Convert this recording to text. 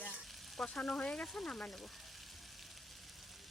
কষানো হয়ে গেছে, নামায় নেব।